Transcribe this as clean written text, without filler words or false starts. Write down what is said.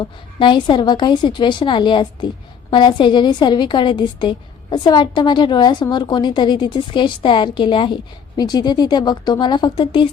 नाही सर्व काही सिच्युएशन आली असती. मला सेजल ही सर्वीकडे दिसते. असं वाटतं माझ्या डोळ्यासमोर कोणीतरी तिचे स्केच तयार केले आहे. मी जिथे तिथे बघतो, मला फक्त तीच.